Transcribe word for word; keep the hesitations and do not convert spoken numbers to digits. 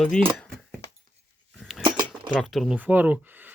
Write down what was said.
Нові тракторну фару.